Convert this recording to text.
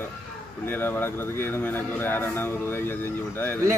பிள்ளைகளை வளர்க்குறதுக்கு எதுவும் எனக்கு ஒரு யாருன்னா ஒரு உதவியை செஞ்சு விட்டால்.